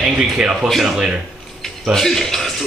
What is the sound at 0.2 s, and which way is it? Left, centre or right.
Speech, centre.